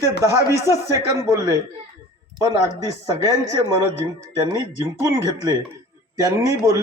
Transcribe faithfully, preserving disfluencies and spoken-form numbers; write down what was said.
ते दहा वीसच सेकंद बोलले, पण अगदी सगळ्यांचे मन जिंक त्यांनी जिंकून घेतले. त्यांनी बोलले.